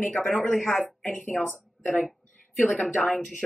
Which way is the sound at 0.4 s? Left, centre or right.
Centre.